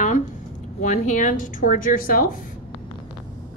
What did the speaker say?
One hand towards yourself.